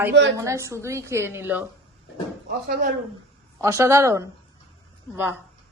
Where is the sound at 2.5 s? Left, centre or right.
Right.